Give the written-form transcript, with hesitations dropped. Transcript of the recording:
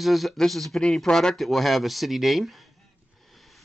This is a Panini product. It will have a city name.